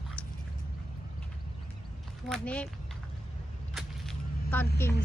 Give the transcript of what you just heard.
งวดนี้ ตอนกิ่ง